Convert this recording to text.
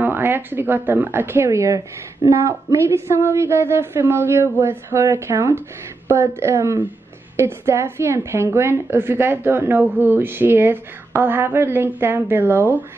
I actually got them a carrier. Now, maybe some of you guys are familiar with her account, but it's Daffy and Penguin. If you guys don't know who she is, I'll have her link down below.